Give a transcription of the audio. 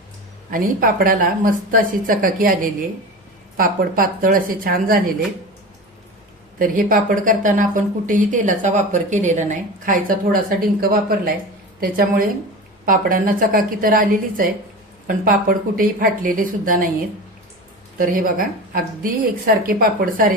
आणि पापडाला मस्त अशी चकाकी आलेली आहे. पापड पातळ असे छान झालेले आहेत. तर हे पापड करताना आपण कुठेही तेलाचा वापर केलेला नाही, खायचा थोडासा डिंक वापरलाय, त्याच्यामुळे पापडांना चकाकी तर आलेलीच आहे, पण पापड कुठेही फाटलेले सुद्धा नाहीयेत. तर हे बघा, अगदी एकसारखे पापड सारे.